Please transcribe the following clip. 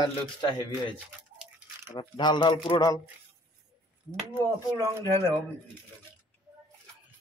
লুকসটা heavy হয়েছে। ঢাল ঢাল, পুরো ঢাল। পুরো অত রং ঢেলে হবে কি?